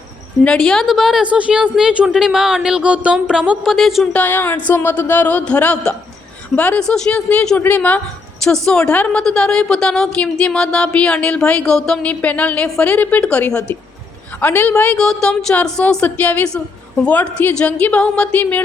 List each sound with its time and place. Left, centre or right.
0.4 s a woman's voice: centre
1.2 s speech: centre
3.7 s a woman's voice: centre
4.0 s a woman's voice: left
7.6 s a woman's voice: left
8.4 s a woman's voice: centre
12.2 s a woman's voice: left
14.9 s a woman's voice: centre
16.0 s a woman's voice: left